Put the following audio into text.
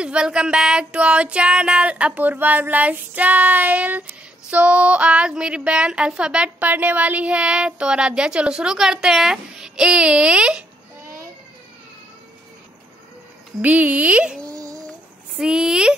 Welcome back to our channel Apoorva lifestyle. So आज मेरी बहन अल्फाबेट पढ़ने वाली है, तो आराध्या चलो शुरू करते हैं। A B C।